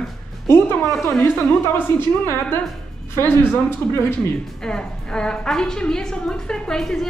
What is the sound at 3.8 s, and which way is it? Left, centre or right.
Speech, left.